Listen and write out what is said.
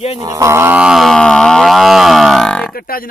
ایہہ نسل۔ ایہہ کٹا۔